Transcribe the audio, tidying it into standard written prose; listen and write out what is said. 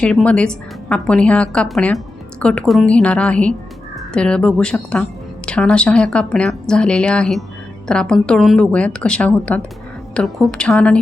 शेपमध्येच आपण ह्या कापण्या कट करून घेणार आहे. तर बघू शकता, छान अशा ह्या कापण्या झालेल्या आहेत. तर आपण तळून बघूयात कशा होतात. तर खूप छान आणि